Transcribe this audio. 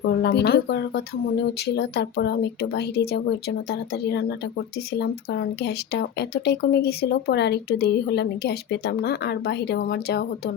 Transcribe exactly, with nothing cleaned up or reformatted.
করলাম না। ভিডিও করার কথা মনেও ছিল, তারপরে আমি একটু বাহিরে যাবো, এর জন্য তাড়াতাড়ি রান্নাটা করতেছিলাম, কারণ গ্যাসটা এতটাই কমে গেছিলো, পরে আর একটু দেরি হলে আমি গ্যাস পেতাম না, আর বাহিরেও আমার যাওয়া হতো না।